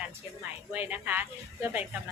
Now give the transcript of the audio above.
เชียงใหม่ด้วยนะคะ เพื่อเป็นกำลัง